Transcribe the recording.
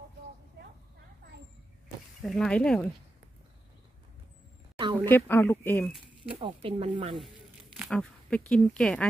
ได้หลายแล้วนี่ เอานะ เก็บเอาลูกเอม มันออกเป็นมัน ๆ เอาไปกินแก้ไอ